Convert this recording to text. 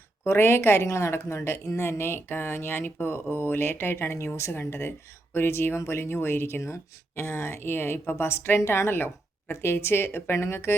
കുറേ കാര്യങ്ങൾ നടക്കുന്നുണ്ട്. ഇന്ന് തന്നെ ഞാനിപ്പോൾ ലേറ്റായിട്ടാണ് ന്യൂസ് കണ്ടത്. ഒരു ജീവൻ പൊലിഞ്ഞു പോയിരിക്കുന്നു. ഇപ്പോൾ ബസ് ട്രെൻഡാണല്ലോ, പ്രത്യേകിച്ച് പെണ്ണുങ്ങൾക്ക്.